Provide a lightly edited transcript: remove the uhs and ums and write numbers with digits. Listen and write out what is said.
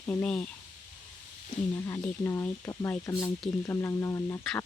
แม่ๆนี่นะคะ เด็กน้อยกับวัยกำลังกินกำลังนอนนะครับ